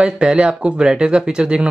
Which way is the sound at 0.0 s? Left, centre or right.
Centre.